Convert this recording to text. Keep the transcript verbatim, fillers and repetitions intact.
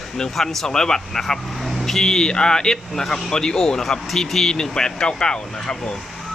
หนึ่งพันสองร้อย วัตต์นะครับ พี อาร์ เอส นะครับ Audio นะครับ ที ที หนึ่งแปดเก้าเก้า นะครับผม